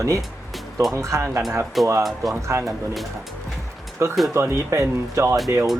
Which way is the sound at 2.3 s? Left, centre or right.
Right.